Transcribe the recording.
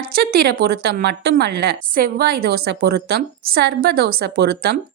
நட்சத்திர பொருத்தம் மட்டுமல்ல, செவ்வாய் தோஷ பொருத்தம், சர்பதோஷ பொருத்தம்,